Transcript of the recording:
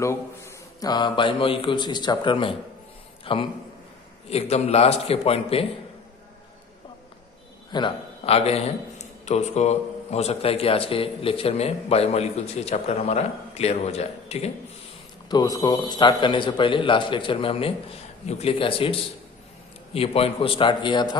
लोग बायोमोलिक्यूल्स इस चैप्टर में हम एकदम लास्ट के पॉइंट पे है ना आ गए हैं, तो उसको हो सकता है कि आज के लेक्चर में बायोमोलिक्यूल्स ये चैप्टर हमारा क्लियर हो जाए। ठीक है, तो उसको स्टार्ट करने से पहले लास्ट लेक्चर में हमने न्यूक्लिक एसिड्स ये पॉइंट को स्टार्ट किया था।